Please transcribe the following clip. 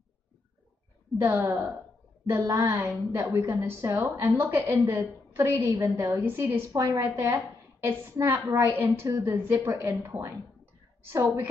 the line that we're gonna sew, and look at in the 3D window. You see this point right there? It snapped right into the zipper end point. So we